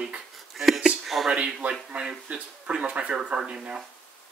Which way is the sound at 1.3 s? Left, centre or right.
Right.